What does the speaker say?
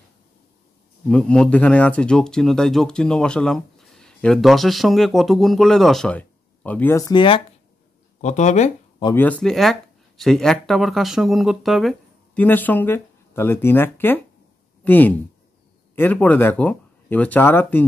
মধ্যেখানে আছে যোগ চিহ্ন, তাই যোগ চিহ্ন বসালাম। এবার 10-এর সঙ্গে কত গুণ করলে 10 হয়? অবভিয়াসলি 1। কত হবে? অবভিয়াসলি 1। সেই 1টা আবার কার সঙ্গে গুণ করতে হবে? 3-এর সঙ্গে। তাহলে 3 1কে 3। এরপরে দেখো এবার 4 আর 3।